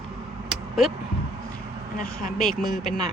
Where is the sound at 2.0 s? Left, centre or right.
Left.